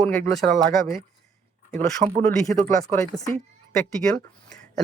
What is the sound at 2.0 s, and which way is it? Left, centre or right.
Speech, right.